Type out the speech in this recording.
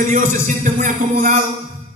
Dios se siente muy acomodado.